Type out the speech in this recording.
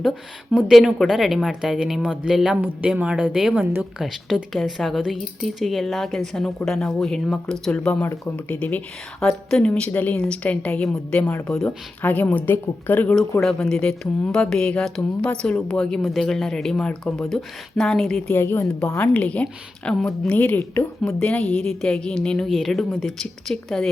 ಮುದ್ದೆನೂ ಕೂಡ ರೆಡಿ ಮಾಡ್ತಾಯಿದ್ದೀನಿ. ಮೊದಲೆಲ್ಲ ಮುದ್ದೆ ಮಾಡೋದೇ ಒಂದು ಕಷ್ಟದ ಕೆಲಸ ಆಗೋದು. ಇತ್ತೀಚೆಗೆ ಎಲ್ಲ ಕೆಲಸನೂ ಕೂಡ ನಾವು ಹೆಣ್ಮಕ್ಳು ಸುಲಭ ಮಾಡ್ಕೊಂಡ್ಬಿಟ್ಟಿದ್ದೀವಿ. 10 ನಿಮಿಷದಲ್ಲಿ ಇನ್ಸ್ಟೆಂಟಾಗಿ ಮುದ್ದೆ ಮಾಡ್ಬೋದು. ಹಾಗೆ ಮುದ್ದೆ ಕುಕ್ಕರ್ಗಳು ಕೂಡ ಬಂದಿದೆ. ತುಂಬ ಬೇಗ ತುಂಬ ಸುಲಭವಾಗಿ ಮುದ್ದೆಗಳನ್ನ ರೆಡಿ ಮಾಡ್ಕೊಬೋದು. ನಾನು ಈ ರೀತಿಯಾಗಿ ಒಂದು ಬಾಣಲಿಗೆ ನೀರಿಟ್ಟು ಮುದ್ದೆನ ಈ ರೀತಿಯಾಗಿ ಇನ್ನೇನು ಎರಡು ಮುದ್ದೆ ಚಿಕ್ಕ ಚಿಕ್ಕದಾದ.